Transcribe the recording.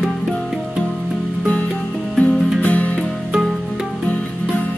(no speech)